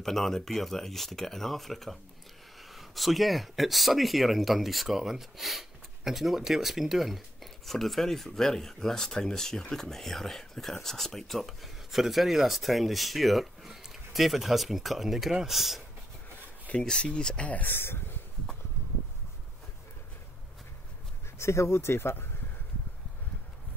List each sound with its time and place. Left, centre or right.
0.0 s speech: centre
16.8 s speech: centre
17.5 s speech: left
17.7 s speech: left
21.4 s speech: left